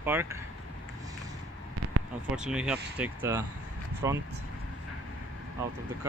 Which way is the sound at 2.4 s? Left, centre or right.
Centre.